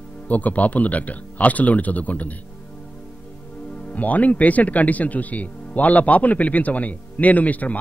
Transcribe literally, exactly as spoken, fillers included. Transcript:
ఒక పాప ఉంది డాక్టర్, హాస్టల్లో ఉండి చదువుకుంటుంది. Morning patient condition చూసి వాళ్ళ పాపను పిలిపించమని నేను మిస్టర్.